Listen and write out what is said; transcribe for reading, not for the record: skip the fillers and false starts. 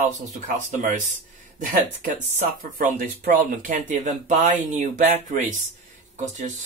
Thousands of customers that can suffer from this problem can't even buy new batteries because they're